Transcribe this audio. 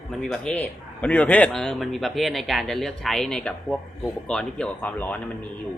มันมีประเภท มันมีประเภท เออมันมีประเภทในการจะเลือกใช้ในกับพวกอุปกรณ์ที่เกี่ยวกับความร้อนนะมันมีอยู่